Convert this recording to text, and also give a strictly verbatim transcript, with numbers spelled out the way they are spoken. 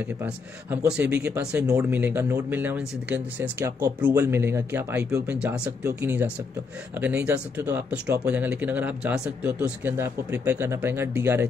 के पास। हमको सेबी के पास से नोड मिलेगा। नोड मिलने में इन सेंस कि आपको अप्रूवल मिलेगा कि आप I P O में जा सकते हो कि नहीं जा सकते हो। अगर नहीं जा सकते हो तो आपका स्टॉप हो जाएगा, लेकिन अगर आप जा सकते हो तो उसके अंदर आपको प्रिपेयर करना पड़ेगा D R H.